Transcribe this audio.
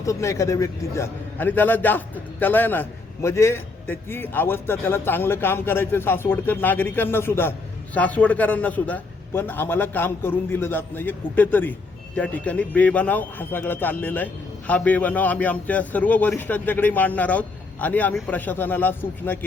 नाही एखाद्या व्यक्तीच्या आणि त्याला जास्त त्याला आहे ना, म्हणजे त्याची अवस्था, त्याला चांगलं काम करायचं सासवडकर नागरिकांना सुद्धा, सासवडकरांना सुद्धा, पण आम्हाला काम करून दिलं जात नाही. कुठेतरी त्या ठिकाणी बेबनाव हा सगळा चाललेला आहे. हा बेबनाव आम्ही आमच्या सर्व वरिष्ठांच्याकडे मांडणार आहोत आणि आम्ही प्रशासनाला सूचना केली.